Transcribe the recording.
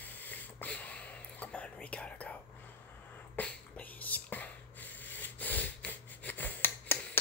Come on, we gotta go. Please.